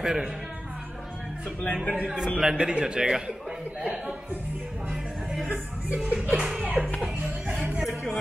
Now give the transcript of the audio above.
फिर स्प्लेंडर जितनी स्प्लेंडर ही जचेगा।